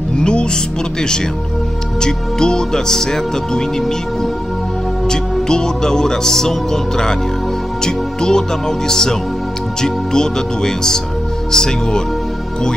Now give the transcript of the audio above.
Nos protegendo de toda seta do inimigo, de toda oração contrária, de toda maldição, de toda doença. Senhor,